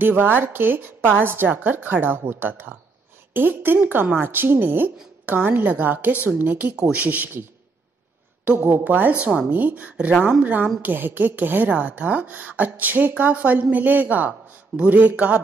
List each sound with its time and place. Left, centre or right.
0.0 s speech: right
8.5 s speech: right